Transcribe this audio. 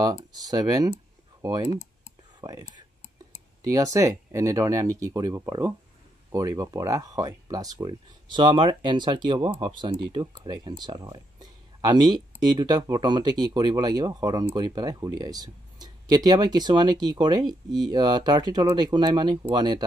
7.5। ঠিক আছে, এনেধৰণে আমি কি কৰিব পাৰোঁ? কৰিব পৰা হয়, প্লাছ কৰিম। চ' আমাৰ এনচাৰ কি হ'ব? অপশ্যন ডিটো কাৰেক্ট এনচাৰ হয়। আমি এই দুটাক প্ৰথমতে কি কৰিব লাগিব? হৰণ কৰি পেলাই উলিয়াইছোঁ। কেতিয়াবা কিছুমানে কি কৰে, 30 তলত একো নাই মানে ওৱান এটা।